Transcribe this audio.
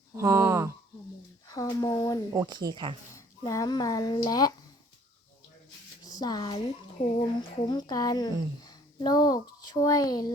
ฮอ ฮอร์โมน โอเคค่ะ น้ำมันและสารภูมิคุ้มกัน อืม โรคช่วย